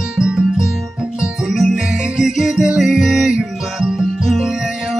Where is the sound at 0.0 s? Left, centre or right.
Centre.